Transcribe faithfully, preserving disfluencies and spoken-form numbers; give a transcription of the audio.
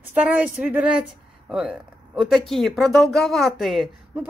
Стараюсь выбирать э, вот такие продолговатые, ну,